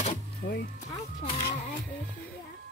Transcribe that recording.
Hoi.